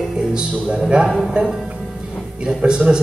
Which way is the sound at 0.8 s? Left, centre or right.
Centre.